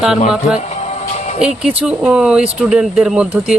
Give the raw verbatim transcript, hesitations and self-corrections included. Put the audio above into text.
তার মাথায় এই কিছু স্টুডেন্টদের মধ্য দিয়ে।